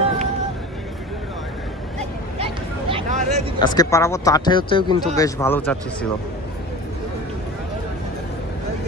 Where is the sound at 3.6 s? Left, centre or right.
Centre.